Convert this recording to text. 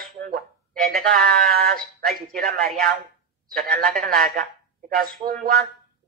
Ndakasungwa, ndakabhajetera mari yangu zvakanaka naka, ndikasungwa.